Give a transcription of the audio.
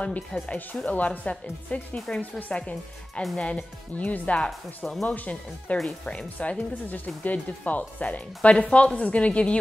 Because I shoot a lot of stuff in 60 frames per second and then use that for slow motion in 30 frames. So I think this is just a good default setting. By default, this is going to give you